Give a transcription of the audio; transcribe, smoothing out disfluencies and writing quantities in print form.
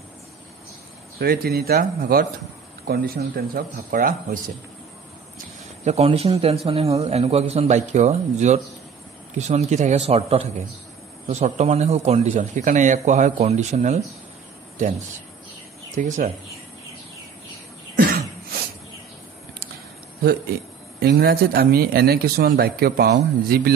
চ' এই তিনিটা ভাগত কণ্ডিশ্যনেল টেন্সক ভাগ কৰা হৈছে। এতিয়া কণ্ডিশ্যনেল টেন্স মানে হ'ল এনেকুৱা কিছুমান বাক্য য'ত কিছুমান কি থাকে, চৰ্ত থাকে। ত' চৰ্ত মানে হ'ল কণ্ডিশ্যন, সেইকাৰণে ইয়াক কোৱা হয় কণ্ডিশ্যনেল টেন্স। ঠিক আছে। ইংৰাজীত আমি এনে কিছুমান বাক্য পাওঁ যিবিলাক